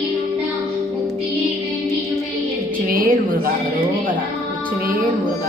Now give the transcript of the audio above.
Vetrivel Muruga அரோகரா. வெற்றிவேல் முருகா.